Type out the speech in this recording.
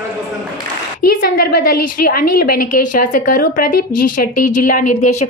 ಈ ಸಂದರ್ಭದಲ್ಲಿ ಶ್ರೀ ಅನಿಲ್ ಬೆನಕೆ ಶಾಸಕರು, ಪ್ರದೀಪ್ ಜಿ ಶೆಟ್ಟಿ ಜಿಲ್ಲಾ ನಿರ್ದೇಶಕ.